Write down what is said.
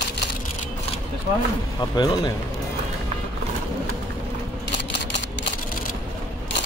Sesuai. 다 빼놓네요.